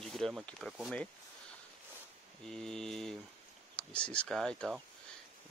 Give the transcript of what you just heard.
De grama aqui para comer e ciscar e tal.